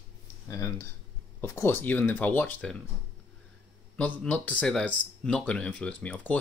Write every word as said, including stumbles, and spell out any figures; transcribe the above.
And of course, even if I watch them, not not to say that it's not going to influence me. Of course.